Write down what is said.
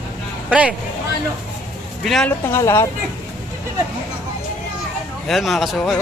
Pre! Binalot na nga lahat. Ayan mga kasukoy.